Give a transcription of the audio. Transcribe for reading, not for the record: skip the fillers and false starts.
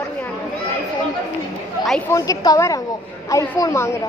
IPhone के cover है वो, आईफोन मांग रहा।